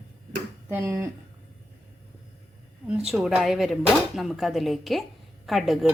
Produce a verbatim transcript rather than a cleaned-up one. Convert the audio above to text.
Then ഒന്ന് ചൂടായി വരുമ്പോൾ നമുക്കതിലേക്ക് കടുക്.